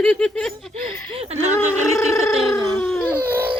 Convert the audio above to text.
Ang lakas ng kaliti sa tenga.